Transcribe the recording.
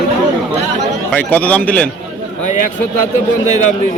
ভাই, কত দাম দিলেন? ভাই, 100 তাতে 50 দাম।